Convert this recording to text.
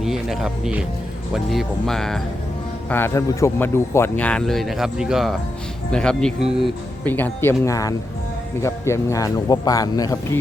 นี้นะครับ นี่วันนี้ผมมา พาท่านผู้ชมมาดูก่อนงานเลยนะครับ นี่ก็ นะครับนี่คือเป็นการเตรียมงาน นะครับเตรียมงานหลวงพ่อปานนะครับที่